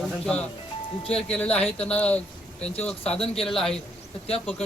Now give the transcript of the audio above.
उपचार केलेला आहे, त्यांना त्यांच्यावर साधन केलेलं आहे, तर त्या पकड.